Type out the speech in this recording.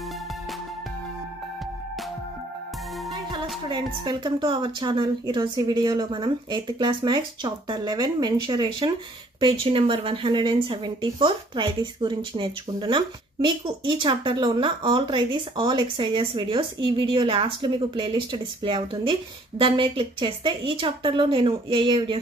Hi hello students, welcome to our channel. ఈరోజు ఈ వీడియోలో మనం 8th class maths chapter 11 mensuration page number 174 try this గురించి నేర్చుకుంటున్నాం. మీకు ఈ చాప్టర్లో ఉన్న all try this all exercises videos ఈ వీడియో లాస్ట్లో మీకు ప్లేలిస్ట్ డిస్ప్లే అవుతుంది. దాని మీద క్లిక్ చేస్తే ఈ చాప్టర్లో నేను ఏ ఏ వీడియోస్